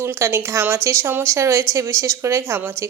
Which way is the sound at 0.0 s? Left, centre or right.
Right.